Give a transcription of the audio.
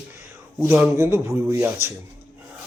উদাহরণ কিন্তু ভুরি ভুরি আছে।